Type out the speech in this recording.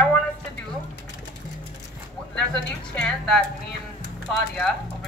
I want us to do, there's a new chant that me and Claudia over